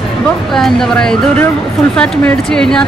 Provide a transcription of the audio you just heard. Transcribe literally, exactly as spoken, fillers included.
അപ്പം എന്താ പറയുക, ഇതൊരു ഫുൾ ഫാറ്റ് മേടിച്ച് കഴിഞ്ഞാൽ.